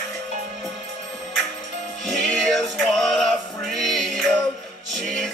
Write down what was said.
He has won our freedom. Jesus.